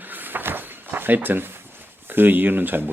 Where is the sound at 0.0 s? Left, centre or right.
Right.